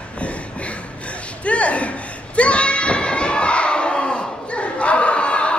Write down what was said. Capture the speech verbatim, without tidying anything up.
Two.